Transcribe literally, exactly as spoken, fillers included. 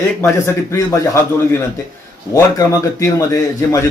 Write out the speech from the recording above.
एक माझ्यासाठी प्लीज माझे हात जोडून विनंती, वॉर्ड क्रमांक तीन मध्ये जे माझे.